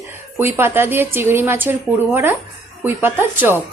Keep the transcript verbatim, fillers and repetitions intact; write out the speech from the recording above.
পুঁই পাতা দিয়ে চিংড়ি মাছের পুর ভরা পুঁই পাতার চপ।